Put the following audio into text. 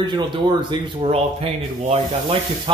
Original doors, these were all painted white. I like to